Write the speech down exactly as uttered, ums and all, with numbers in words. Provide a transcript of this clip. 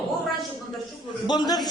Був раніше Бондарчук Володимир. Бондарчук.